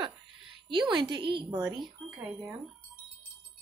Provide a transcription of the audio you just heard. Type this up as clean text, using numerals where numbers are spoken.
You went to eat, buddy. Okay, then.